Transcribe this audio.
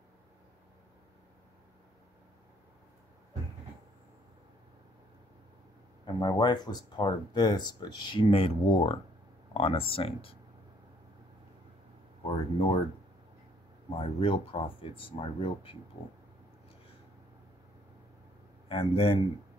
And my wife was part of this, but she made war on a saint, or ignored my real prophets, my real people. And then